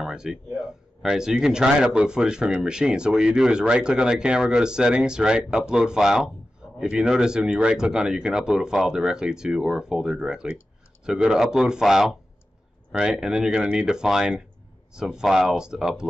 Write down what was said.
I see. Yeah. All right, so you can try and upload footage from your machine. So what you do is right click on that camera, go to settings, right, upload file. If you notice when you right click on it, you can upload a file directly to or a folder directly. So go to upload file, right, and then you're going to need to find some files to upload.